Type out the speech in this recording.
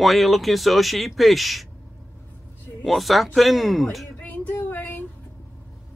Why are you looking so sheepish? What's happened? What have you been doing?